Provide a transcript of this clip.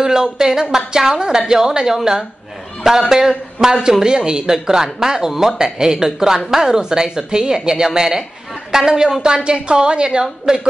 លោកទេហ្នឹងបាត់ចោលរត់យកណាញោមណា។ តែពេលបើកចម្រៀងហីដូចក្រាន់បើអមុតហីដូចក្រាន់បើរស់សេរីសុទ្ធីញាតិញោមមែនទេ? កាលហ្នឹងយើងមិនទាន់ចេះធម៌ញាតិញោមដូច។